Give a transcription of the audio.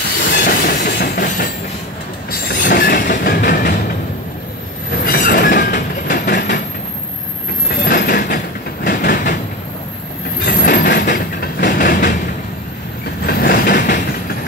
(no speech)